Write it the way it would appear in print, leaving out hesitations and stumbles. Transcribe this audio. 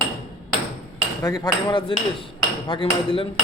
এটা কি ফাঁকি মারার জিনিস? ফাঁকি মারা দিলেন।